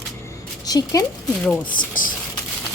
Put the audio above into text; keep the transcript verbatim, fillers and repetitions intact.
Chicken roast.